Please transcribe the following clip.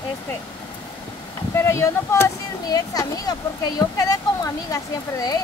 Pero yo no puedo decir mi ex amiga porque yo quedé como amiga siempre de ella.